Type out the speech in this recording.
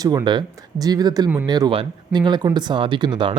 കൊണ്ട് ജീവിതത്തിൽ മുന്നേറുവാൻ നിങ്ങളെക്കൊണ്ട് സാധിക്കുന്നതാണ്.